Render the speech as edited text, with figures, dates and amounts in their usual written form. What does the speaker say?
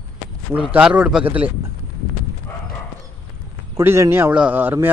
உங்களுக்கு தார் ரோடு பக்கத்துலேயே குடி தண்ணி அவ்வளோ அருமையாக.